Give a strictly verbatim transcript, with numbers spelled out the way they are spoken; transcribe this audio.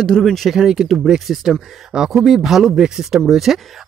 ধরবেন সেখানেই কিন্তু ব্রেক সিস্টেম, খুবই ভালো ব্রেক সিস্টেম রয়েছে।